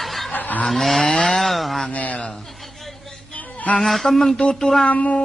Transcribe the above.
Angel, angel. Angel temen tuturamu.